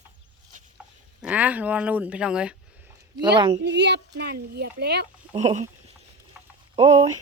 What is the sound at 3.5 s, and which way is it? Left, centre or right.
Speech, right.